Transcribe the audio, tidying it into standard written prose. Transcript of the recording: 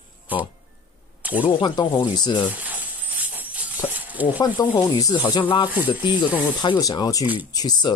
好，我如果换东红女士呢？我换东红女士，好像拉裤的第一个动作，她又想要去射。